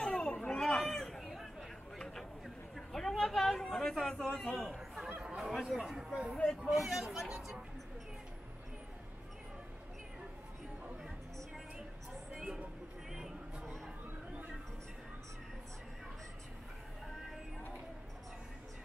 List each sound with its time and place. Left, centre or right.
0.0 s chatter: centre
2.0 s a sound: centre
3.4 s chatter: centre
4.1 s a man's voice: centre
4.4 s a man's voice: centre
4.6 s chatter: centre
5.2 s chatter: centre
5.7 s speech: centre
6.3 s speech: left
6.8 s speech: centre